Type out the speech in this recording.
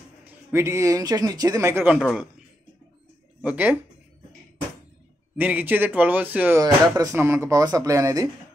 వీటికి ఇన్స్ట్రక్షన్ ఇచ్చేది micro controller. Okay, దీనికి ఇచ్చేది 12 volts adapter ఇస్తున్నాం మనకు పవర్ సప్లై అనేది.